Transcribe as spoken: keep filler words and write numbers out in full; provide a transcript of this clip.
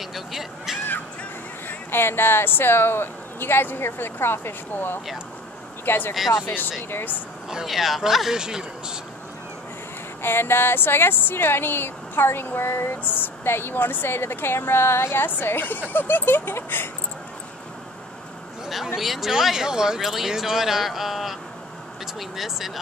And go get. And uh, so you guys are here for the crawfish boil. Yeah. You guys are And the crawfish music. eaters. Oh, yeah. Crawfish eaters. And uh, so I guess, you know, any parting words that you want to say to the camera, I guess? Or No, we enjoy, we enjoy it. We really We enjoy enjoyed our, uh, between this and